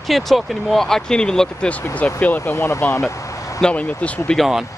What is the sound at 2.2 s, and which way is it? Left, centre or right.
Speech, left.